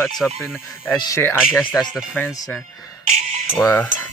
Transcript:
Up in that shit. I guess that's the fencing. Well.